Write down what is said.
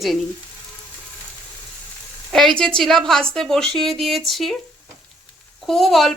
নিই। এই যে চিলা ভাজতে বসিয়ে দিয়েছি, খুব অল্প।